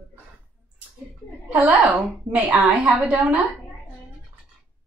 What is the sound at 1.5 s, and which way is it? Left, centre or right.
Speech, centre.